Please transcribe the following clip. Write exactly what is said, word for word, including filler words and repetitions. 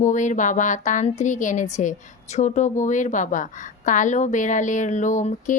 বউয়ের বাবা তান্ত্রিক এনেছে। ছোট বউয়ের বাবা, কালো বেড়ালের লোম কে?